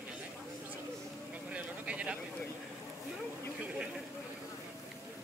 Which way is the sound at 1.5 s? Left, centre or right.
Centre.